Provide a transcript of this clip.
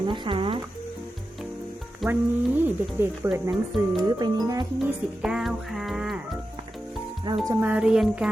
นะคะ วันนี้เด็กๆเปิดหนังสือไปในหน้าที่ 29 ค่ะ เราจะมาเรียนกัน